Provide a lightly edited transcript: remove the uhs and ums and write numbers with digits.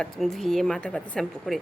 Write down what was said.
ধুয়ে মাথা ফাতা শ্যাম্পু করে।